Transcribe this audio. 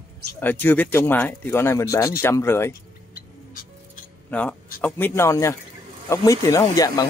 Chưa biết chống mái thì con này mình bán 150. Đó, ốc mít non nha. Ốc mít thì nó không dạng bằng.